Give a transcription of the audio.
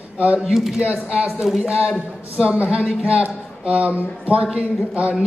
UPS asked that we add some handicap parking.